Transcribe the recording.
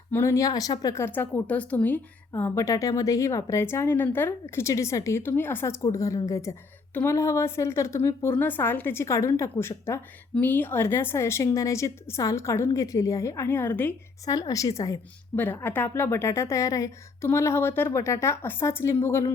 म्हणून या अशा प्रकारचा कूटच तुम्ही बटाट्यामध्येही वापरायचा आणि नंतर खिचडीसाठी तुम्ही असाच कूट घालून घ्यायचा. तुम्हाला हवं असेल तर तुम्ही पूर्ण साल त्याची काढून टाकू शकता. मी अर्ध्या शेंगदाण्याची साल काढून घेतलेली आहे आणि अर्धी साल अशीच आहे. बरं, आता आपला बटाटा तयार आहे. तुम्हाला हवं तर बटाटा असाच लिंबू घालून.